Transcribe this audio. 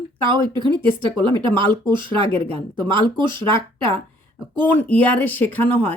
তাও একটুখানি চেষ্টা করলাম। এটা মালকোষ রাগের গান। তো মালকোষ রাগটা কোন ইয়ারে শেখানো হয়?